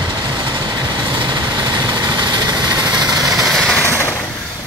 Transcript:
(no speech)